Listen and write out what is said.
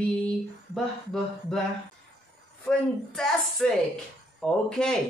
B, B, B, B. Fantastic! Okay.